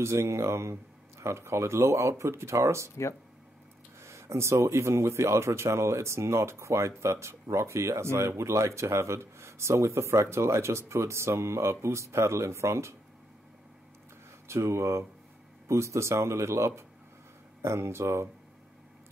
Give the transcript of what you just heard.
Using, how to call it, low output guitars. Yep. And so even with the Ultra Channel, it's not quite that rocky as I would like to have it. So with the Fractal, I just put some boost pedal in front to boost the sound a little up. And